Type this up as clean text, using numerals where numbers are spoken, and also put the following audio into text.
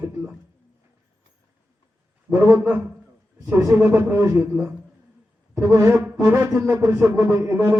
घेतला, बरोबर ना? शिवसेनेचा प्रवेश घेतला. त्यामुळे ह्या पुण्या जिल्हा परिषदमध्ये येणाऱ्या.